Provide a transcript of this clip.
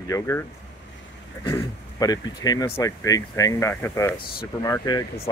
Yogurt. But it became this like big thing back at the supermarket because